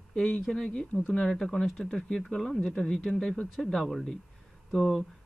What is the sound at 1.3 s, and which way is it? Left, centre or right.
A woman's voice, centre.